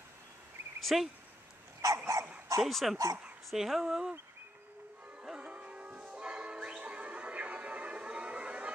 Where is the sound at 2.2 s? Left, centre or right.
Right.